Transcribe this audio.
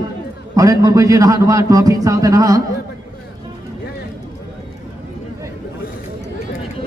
हरेन मुर्मू जी नहा नवा ट्रॉफी सावते नहा।